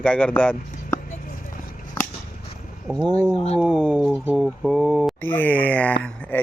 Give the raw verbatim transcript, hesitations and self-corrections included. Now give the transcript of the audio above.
काय करतात? हो हो हो हो. ते.